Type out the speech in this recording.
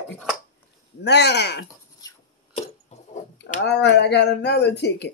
9. All right, I got another ticket.